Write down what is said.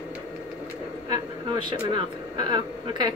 I almost shut my mouth. Uh-oh. Okay.